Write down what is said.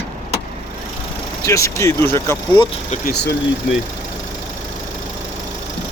Тяжкий дуже капот, такий солідний.